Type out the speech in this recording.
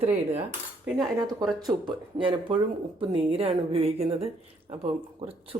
ഇത്രയും ഇടുക. പിന്നെ അതിനകത്ത് കുറച്ച് ഉപ്പ്, ഞാനെപ്പോഴും ഉപ്പ് നീരാണ് ഉപയോഗിക്കുന്നത്. അപ്പം കുറച്ച്.